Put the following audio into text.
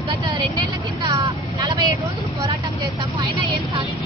గత 2 ఏళ్ల కింద 47 రోజులు పోరాటం చేశాము. అయినా ఏం సాధించ.